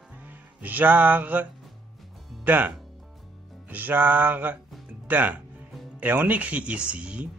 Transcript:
Jardin. Jardin. Et on écrit ici.